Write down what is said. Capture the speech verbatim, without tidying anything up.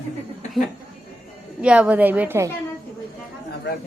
જ્યાં બધા બેઠા.